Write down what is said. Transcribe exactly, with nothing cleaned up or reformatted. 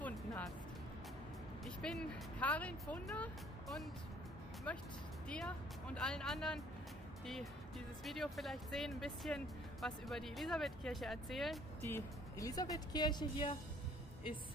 Gefunden hast. Ich bin Karin Funder und möchte dir und allen anderen, die dieses Video vielleicht sehen, ein bisschen was über die Elisabethkirche erzählen. Die Elisabethkirche hier ist